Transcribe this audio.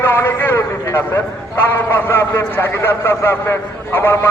অনেকেই অতিথি আছেন, তামাম পাশা আছেন, শাকিদার চাচা আছেন, আমার মা।